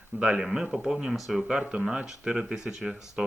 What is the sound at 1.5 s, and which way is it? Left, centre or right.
Speech, centre.